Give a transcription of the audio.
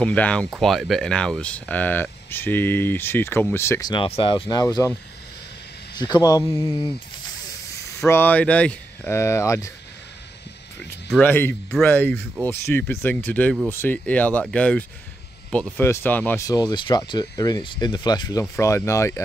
Come down quite a bit in hours. She's come with 6,500 hours on. She come on Friday. It's brave or stupid thing to do. We'll see how that goes. But the first time I saw this tractor in the flesh was on Friday night.